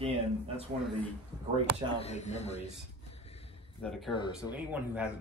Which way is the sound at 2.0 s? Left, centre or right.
Left.